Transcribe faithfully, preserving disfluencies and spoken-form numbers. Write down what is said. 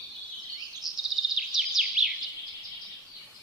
(no speech)